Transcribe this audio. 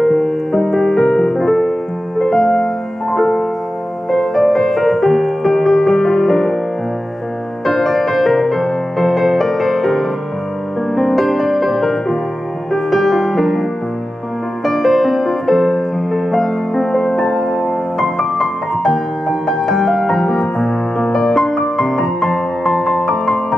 (no speech)